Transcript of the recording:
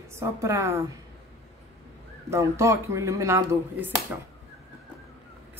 Só pra dar um toque, um iluminador. Esse aqui, ó.